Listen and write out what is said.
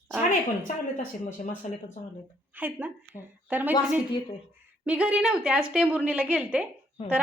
छान आहे पण चांगले तसे म्हणजे मसाले पण चांगले आहेत. आहेत ना? हो. तर मैत्रिणी, वास किती येतोय. मी घरी नव्हते आज, टेंभुर्णीला गेलते. तर.